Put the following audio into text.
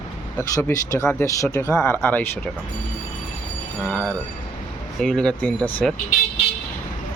120 টাকা, 150 টাকা আর 250 টাকা। আর এই লিগা তিনটা সেট।